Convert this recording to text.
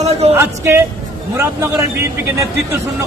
আজকে মুরাদনগরের বিএনপিকে নেতৃত্ব শূন্য।